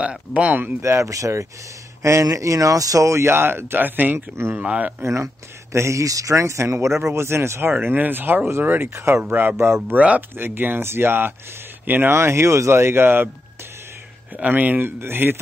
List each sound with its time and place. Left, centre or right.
0.0 s speech: right
0.7 s speech: right
5.0 s speech: right
7.7 s speech: right
9.2 s speech: right
10.3 s speech: right
14.3 s speech: right